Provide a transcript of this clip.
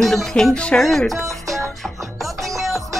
The pink shirt.